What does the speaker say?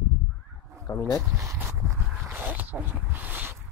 Kominek.